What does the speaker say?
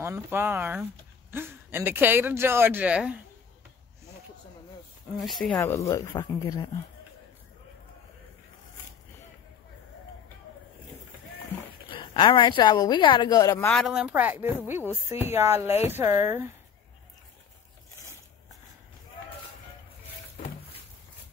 On the farm in Decatur, Georgia. Let me see how it looks if I can get it. All right, y'all. Well, we got to go to modeling practice. We will see y'all later.